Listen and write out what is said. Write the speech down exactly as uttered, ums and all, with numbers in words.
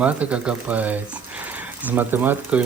Математика капець. З математикою.